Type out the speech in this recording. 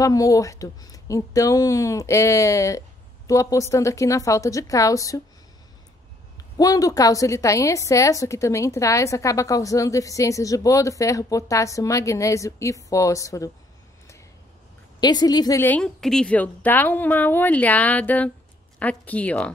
Morto. Então, tô apostando aqui na falta de cálcio. Quando o cálcio está em excesso, aqui também traz, acaba causando deficiências de boro, ferro, potássio, magnésio e fósforo. Esse livro ele é incrível, dá uma olhada aqui, ó.